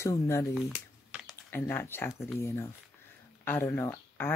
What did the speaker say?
Too nutty and not chocolatey enough. I don't know.